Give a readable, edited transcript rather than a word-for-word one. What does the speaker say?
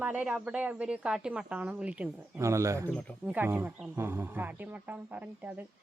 മലയിൽ അവിടെ ഇവര് കാട്ടിമട്ടാണ് വിളിക്കുന്നത്. ആണല്ലേ? കാട്ടിമട്ടം, കാട്ടിമട്ടം പറഞ്ഞിട്ട് അത്.